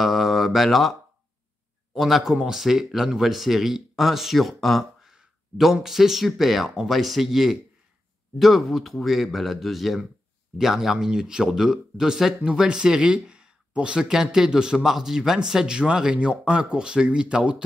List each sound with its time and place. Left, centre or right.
0.0 s mantra: centre
2.0 s speech: centre
5.0 s speech: centre